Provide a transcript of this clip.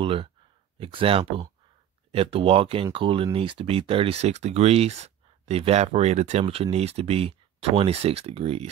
Example, if the walk-in cooler needs to be 36 degrees, the evaporator temperature needs to be 26 degrees.